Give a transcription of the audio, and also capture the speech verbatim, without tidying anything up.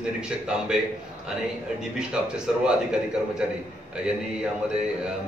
निरीक्षक तांबे आणि डी बी स्टाफचे सर्व अधिकारी कर्मचारी यांनी यामध्ये.